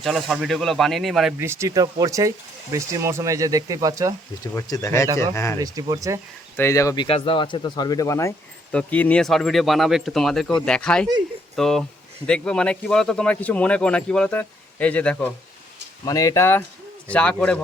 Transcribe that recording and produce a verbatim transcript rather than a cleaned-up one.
চলো শর্ট ভিডিওগুলো বানিয়ে নিই, মানে বৃষ্টি তো পড়ছেই, বৃষ্টির মৌসুমে এই যে দেখতেই পাচ্ছ বৃষ্টি পড়ছে, দেখা যাচ্ছে। হ্যাঁ, বৃষ্টি পড়ছে। তো এই দেখো বিকাশ দাও আছে, তো শর্ট ভিডিও বানাই। তো কি নিয়ে শর্ট ভিডিও বানাবো একটু তোমাদেরকেও দেখাই, তো দেখবে মানে কি বলতো, তোমরা কিছু মনে করো না, কি বলতো, এই যে দেখো মানে এটা চা করে।